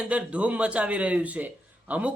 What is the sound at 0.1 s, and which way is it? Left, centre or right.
A man's voice, right.